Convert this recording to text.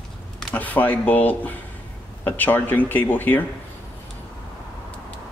A 5-volt charging cable here.